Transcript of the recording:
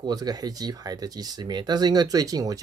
过这个黑鸡排的鸡翅面，但是因为最近我。